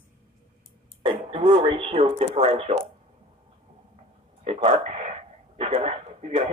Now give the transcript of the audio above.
A dual ratio differential. Hey, Clark, he's gonna.